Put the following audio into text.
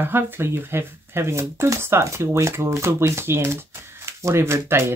Hopefully you're having a good start to your week or a good weekend, whatever day